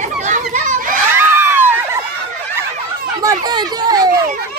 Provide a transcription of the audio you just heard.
Madede.